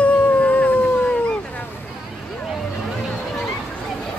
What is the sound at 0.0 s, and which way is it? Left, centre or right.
Howl, left.